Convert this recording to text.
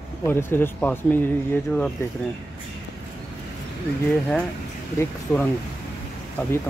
और इसके जस्ट पास में ये जो आप देख रहे हैं ये है एक सुरंग। अब ये।